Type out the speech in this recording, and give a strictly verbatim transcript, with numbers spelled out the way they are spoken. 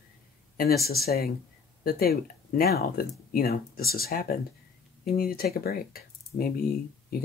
And this is saying that they, now that, you know, this has happened, you need to take a break. Maybe you